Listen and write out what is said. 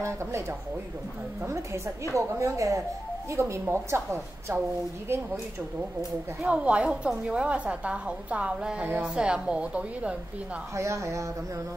咁你就可以用佢。咁其實呢個咁樣嘅呢個面膜汁啊，就已經可以做到好好嘅呢個位好重要，因為成日戴口罩咧，成日磨到呢兩邊啊。係啊係啊，咁樣咯。